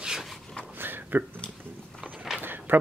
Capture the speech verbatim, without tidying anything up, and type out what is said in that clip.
Probably.